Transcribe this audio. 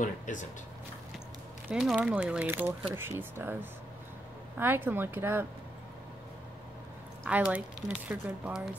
And it isn't. They normally label, Hershey's does. I can look it up. I like Mr. Goodbars.